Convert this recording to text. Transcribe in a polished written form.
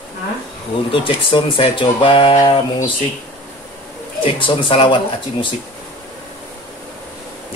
Untuk cek sound saya coba musik cek sound salawat Aci Musik.